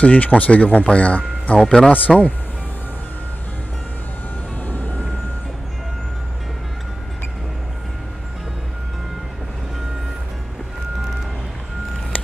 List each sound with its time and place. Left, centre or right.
0.0 s speech: left
1.9 s speech: left
4.6 s vehicle: left